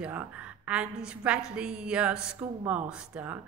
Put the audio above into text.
And his Radley schoolmaster.